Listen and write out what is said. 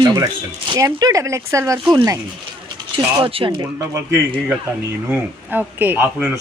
XXL. M to XXL వరకు ఉన్నాయి, చూసుకోవచ్చు అండి. ఉండబడితే వేయగలుగుతా నేను. ఆఫ్లైన్.